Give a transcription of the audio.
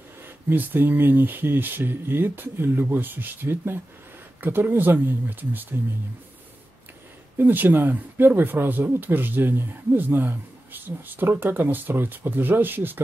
местоимение he, she, it или любое существительное, которое мы заменим этим местоимением. И начинаем. Первая фраза – утверждение. Мы знаем, как она строится. Подлежащее.